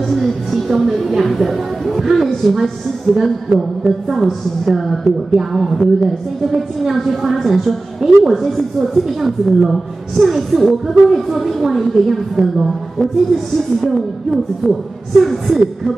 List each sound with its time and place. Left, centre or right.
0.1 s a woman's voice: centre
3.1 s speech: centre
4.2 s a woman's voice: centre
12.4 s speech: centre
13.7 s a woman's voice: centre